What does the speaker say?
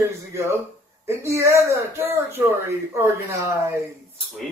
Years ago, Indiana Territory organized.